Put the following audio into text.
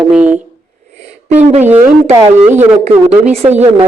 பின்பு ஏன் தாயே எனக்கு உதவி செய்ய